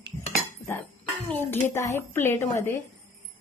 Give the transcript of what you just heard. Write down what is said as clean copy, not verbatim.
आता मी घेत आहे प्लेटमध्ये.